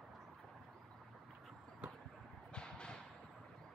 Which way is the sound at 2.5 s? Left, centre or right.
Left.